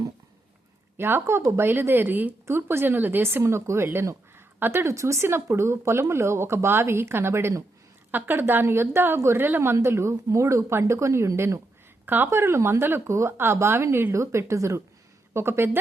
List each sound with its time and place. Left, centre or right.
0.9 s speech: right
2.5 s speech: right
8.6 s speech: right
12.0 s speech: right
12.8 s speech: right
15.3 s speech: right